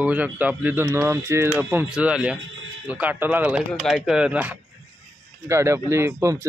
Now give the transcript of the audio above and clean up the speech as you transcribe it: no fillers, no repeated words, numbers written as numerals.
बघू शकता आपली धनु आमची पंक्चर झाल्या. काटा लागलाय का काय कळना. गाडी आपली पंक्चर.